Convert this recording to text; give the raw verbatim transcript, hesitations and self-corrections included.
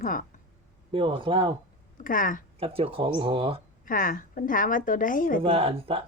พ่อ ไม่ออกเล่า ค่ะ กับเจ้าของหอ ค่ะเพิ่นถามว่าตัวใด เพราะว่าอันปะ